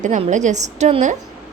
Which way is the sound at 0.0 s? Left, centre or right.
Right.